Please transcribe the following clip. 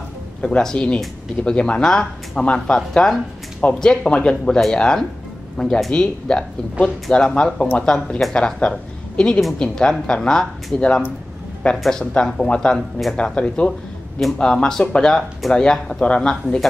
Regulasi ini. Jadi bagaimana memanfaatkan objek pemajuan kebudayaan menjadi input dalam hal penguatan pendidikan karakter. Ini dimungkinkan karena di dalam Perpres tentang penguatan pendidikan karakter itu masuk pada wilayah atau ranah pendidikan.